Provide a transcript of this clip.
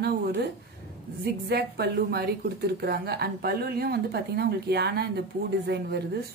ஒரு ஜிக்ஸாக் பல்லு மாதிரி கொடுத்துருக்குறாங்க. அண்ட் பல்லுலையும் வந்து பாத்தீங்கன்னா உங்களுக்கு யானை இந்த பூ டிசைன் வருது.